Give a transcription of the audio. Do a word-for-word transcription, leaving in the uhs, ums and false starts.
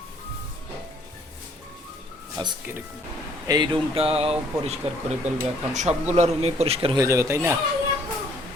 আজকের এই রুমটাও পরিষ্কার করে ফেলবো এখন। সবগুলো রুমই পরিষ্কার হয়ে যাবে, তাই না?